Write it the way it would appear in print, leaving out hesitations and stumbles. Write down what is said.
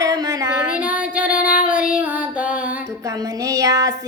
म्हणा. ठेविना चरणावरी माता. तुका म्हणे यासी.